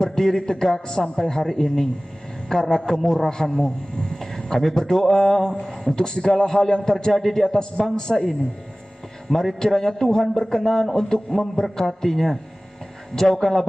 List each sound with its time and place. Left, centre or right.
0.0 s a man's voice: centre
9.3 s speech: centre